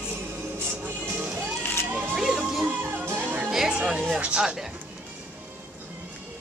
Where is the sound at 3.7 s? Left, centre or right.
Right.